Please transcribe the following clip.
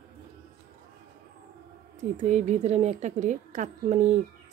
তো এই ভিতরে আমি একটা করে মানে।